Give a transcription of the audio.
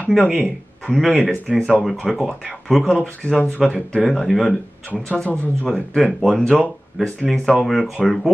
한 명이 분명히 레슬링 싸움을 걸 것 같아요. 볼카노프스키 선수가 됐든 아니면 정찬성 선수가 됐든 먼저 레슬링 싸움을 걸고